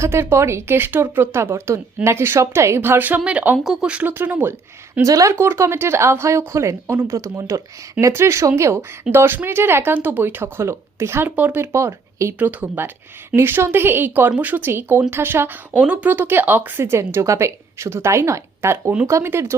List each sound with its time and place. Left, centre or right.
0.0 s speech: right
3.2 s speech: centre
3.6 s speech: centre
4.0 s speech: right
5.0 s speech: right
5.3 s speech: right
11.3 s speech: right
11.6 s speech: right
12.4 s speech: right
13.3 s speech: right